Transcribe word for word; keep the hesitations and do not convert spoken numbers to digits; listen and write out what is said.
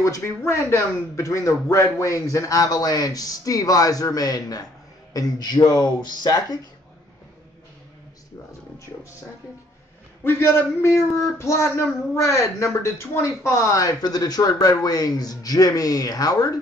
Which will be random between the Red Wings and Avalanche, Steve Yzerman and Joe Sakic. Steve Yzerman, Joe Sakic. We've got a mirror platinum red, numbered to twenty-five for the Detroit Red Wings, Jimmy Howard.